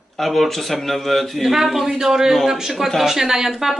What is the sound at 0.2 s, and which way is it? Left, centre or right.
A man's voice, centre.